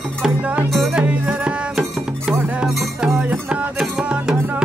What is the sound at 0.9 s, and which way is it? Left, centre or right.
Music, centre.